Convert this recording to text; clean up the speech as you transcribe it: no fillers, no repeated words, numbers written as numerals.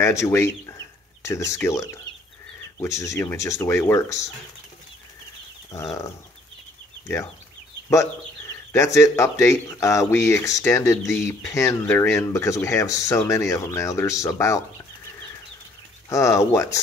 Graduate to the skillet, which is, you know, just the way it works. Yeah. But that's it. Update. We extended the pen they're in because we have so many of them now. There's about, what,